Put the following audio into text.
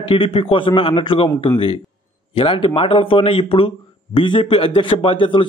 TDP కోసమే అన్నట్లుగా ఉంటుంది. ఇలాంటి మాటలతోనే ఇప్పుడు బీజేపీ అధ్యక్ష బాధ్యతలు